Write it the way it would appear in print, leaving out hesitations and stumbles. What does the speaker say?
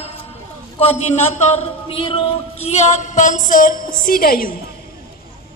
Koordinator Biro Giat Banser Sidayu.